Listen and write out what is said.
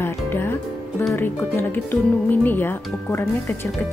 Badak. Berikutnya lagi tunu mini ya, ukurannya kecil-kecil.